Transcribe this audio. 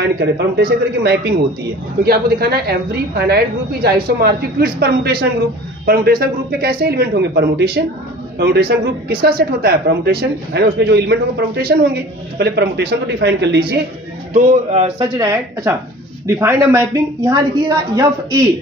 करें, परमुटेशन करके मैपिंग होती है, क्योंकि आपको दिखाना है every finite group is isomorphic to its permutation group. Permutation group में कैसे एलिमेंट होंगे? परमुटेशन ग्रुप किसका सेट होता है? परमुटेशन है ना, उसमें जो एलिमेंट होंगे परमुटेशन होंगे। तो पहले परमुटेशन तो डिफाइन कर लीजिए। तो सच that, अच्छा define a mapping, यहाँ लिखिएगा FA।